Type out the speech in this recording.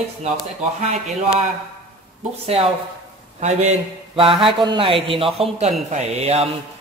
Nó sẽ có hai cái loa bookshelf hai bên, và hai con này thì nó không cần phải.